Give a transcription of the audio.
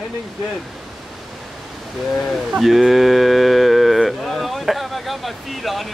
Landing's good. Yeah. Yeah. Well, the only time I got my feet on.